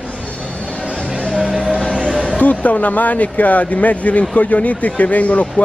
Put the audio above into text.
Tutta una manica di mezzi rincoglioniti che vengono qua.